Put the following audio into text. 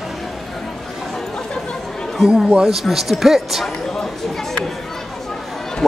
Who was Mr. Pitt?